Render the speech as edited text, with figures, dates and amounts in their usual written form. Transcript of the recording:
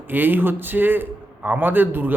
এই হচ্ছে আমাদের দুর্গা।